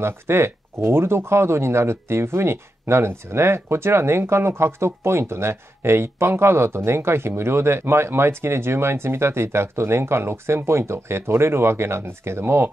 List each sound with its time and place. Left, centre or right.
0.0 s speech: right